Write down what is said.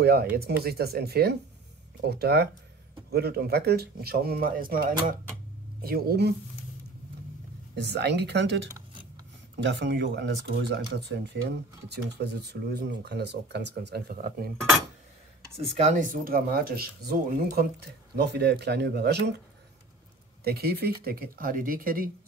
Ja, jetzt muss ich das entfernen. Auch da rüttelt und wackelt. Und schauen wir mal erstmal einmal hier oben. Es ist eingekantet. Und da fange ich auch an, das Gehäuse einfach zu entfernen bzw. zu lösen und kann das auch ganz, ganz einfach abnehmen. Es ist gar nicht so dramatisch. So, und nun kommt noch wieder eine kleine Überraschung. Der Käfig, der HDD-Caddy.